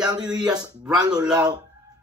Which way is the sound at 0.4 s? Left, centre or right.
Centre.